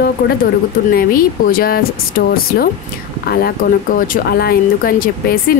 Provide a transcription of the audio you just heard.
కూడా దొరుకుతున్నవి పూజా స్టోర్స్లో, అలా కొనుక్కోవచ్చు. అలా ఎందుకని చెప్పేసి.